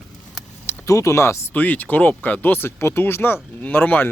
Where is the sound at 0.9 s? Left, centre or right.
Left.